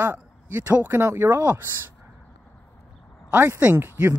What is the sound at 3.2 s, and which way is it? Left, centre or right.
Speech, right.